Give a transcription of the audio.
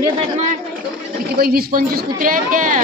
आहेत मग किती बाई 20-25 कुत्रे आहेत त्या.